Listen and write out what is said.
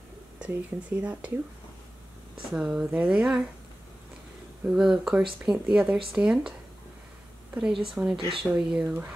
So you can see that too. So there they are. We will of course paint the other stand, but I just wanted to show you.